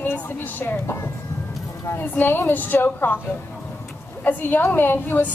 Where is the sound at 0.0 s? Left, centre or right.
Left.